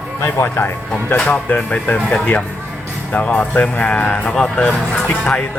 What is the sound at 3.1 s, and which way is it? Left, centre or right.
Speech, left.